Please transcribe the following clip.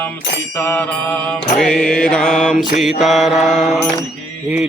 Sitaram. Hare Ram Sitaram.